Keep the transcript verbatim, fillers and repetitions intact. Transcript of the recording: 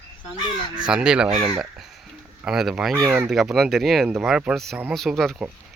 சந்தையில். சந்தையில் வாங்கிட்டு வந்தேன். ஆனால் இதை வாங்கி வந்ததுக்கு அப்புறம் தான் தெரியும், இந்த வாழைப்பழம் செம்ம சூப்பராக இருக்கும்.